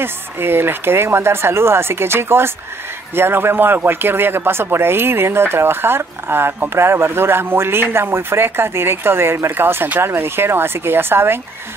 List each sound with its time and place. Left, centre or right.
0.0 s speech: right